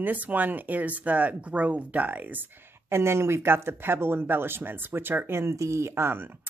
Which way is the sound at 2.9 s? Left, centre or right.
Right.